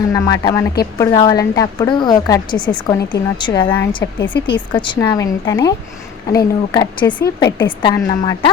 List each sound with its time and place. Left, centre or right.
0.1 s a woman's voice: centre